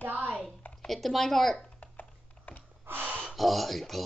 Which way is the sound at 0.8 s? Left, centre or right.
Centre.